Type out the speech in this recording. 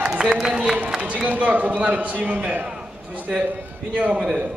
前年に一軍とは異なるチーム名、そしてユニフォームで。